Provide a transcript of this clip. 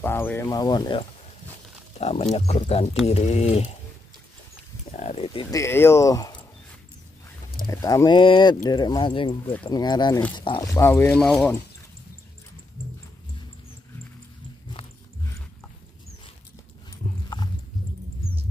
Pawe mawon ya. Kita menyegurkan diri. Nyari titik yo. Amit derek mancing mboten ngarani sak pawe mawon.